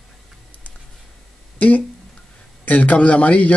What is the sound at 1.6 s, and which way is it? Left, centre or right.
Speech, left.